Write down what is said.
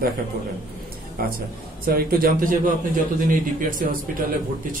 দেখা করবেন। আচ্ছা স্যার, একটু জানতে চাইবো আপনি যতদিন এই ডিপিআরসি হসপিটালে ভর্তি